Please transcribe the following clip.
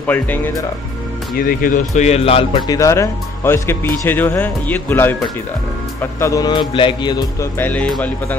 पलटेंगे ज़रा, ये देखिए दोस्तों, ये लाल पट्टीदार है और इसके पीछे जो है ये गुलाबी पट्टीदार है। पत्ता दोनों में ब्लैक ही है दोस्तों। पहले ये वाली पतंग।